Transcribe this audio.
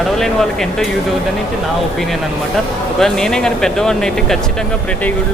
నడవలేని వాళ్ళకి ఎంతో యూజ్ అవుతుందని నా ఒపీనియన్ అనమాట. ఒకవేళ నేనే కానీ పెద్దవాడిని అయితే ఖచ్చితంగా ప్రతి గుడిలో.